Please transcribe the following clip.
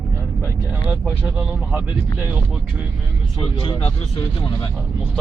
Yani belki Enver Paşa'dan onun haberi bile yok. O köyü möyü soruyorlar. Köyün adını söyledim ona ben. Muhtar.